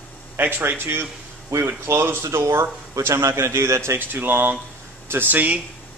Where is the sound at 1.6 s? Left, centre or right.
Right.